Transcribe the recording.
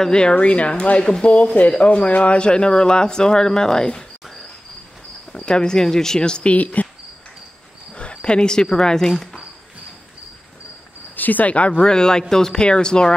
Of the arena, like bolted. Oh my gosh, I never laughed so hard in my life. Gabby's gonna do Chino's feet. Penny supervising. She's like, I really like those pears, Laura.